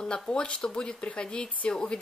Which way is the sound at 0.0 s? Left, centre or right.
Centre.